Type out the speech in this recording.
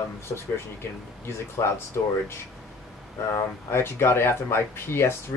subscription, you can use the cloud storage. I actually got it after my PS3.